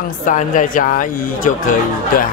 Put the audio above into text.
3再加1就可以，对。